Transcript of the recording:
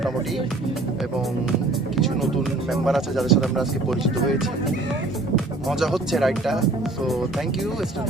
মোটামুটি, এবং কিছু নতুন মেম্বার আছে যাদের সাথে আমরা আজকে পরিচিত হয়েছি। মজা হচ্ছে রাইডটা। So thank you.